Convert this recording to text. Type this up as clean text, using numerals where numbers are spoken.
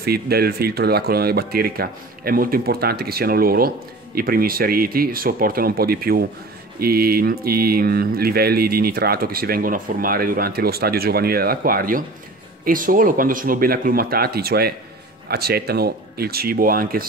Del filtro della colonia batterica. È molto importante che siano loro i primi inseriti, sopportano un po' di più i livelli di nitrato che si vengono a formare durante lo stadio giovanile dell'acquario, e solo quando sono ben acclimatati, cioè accettano il cibo anche.